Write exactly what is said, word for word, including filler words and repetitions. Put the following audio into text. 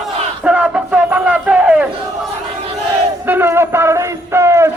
সেরা মুক্ত বাংলাদেশ, দিল্লি পাহাড়ি দেশ।